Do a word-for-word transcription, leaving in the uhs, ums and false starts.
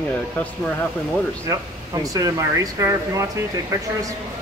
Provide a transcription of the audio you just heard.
A customer of Halfway Motors. Yep. Come sit in my race car if you want to, take pictures.